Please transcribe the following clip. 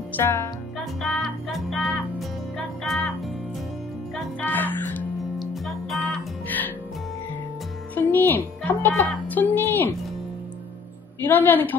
짜. 까까 까까 까까 까까 까까. 손님, 한 번만, 손님! 이러면.